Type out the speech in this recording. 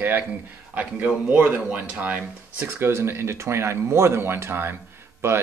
Okay, I can go more than one time. 6 goes into 29 more than one time, but